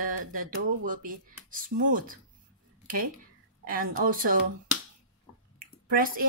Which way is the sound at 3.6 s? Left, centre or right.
Right.